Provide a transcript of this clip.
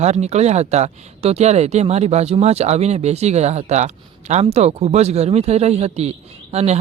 નીકળ્યા હતા તો ત્યારે તે મારી બાજુમાં જ આવીને બેસી ગયા હતા. આમ તો ખૂબ જ ગરમી થઈ રહી હતી અને.